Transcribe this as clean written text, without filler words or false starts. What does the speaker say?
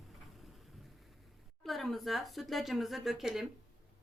Kaplarımıza sütlacımızı dökelim.